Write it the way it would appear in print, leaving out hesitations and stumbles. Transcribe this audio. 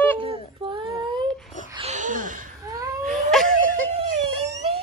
Bud.